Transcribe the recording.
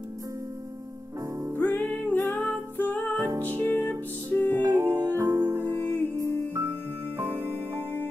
Bring out the gypsy in me.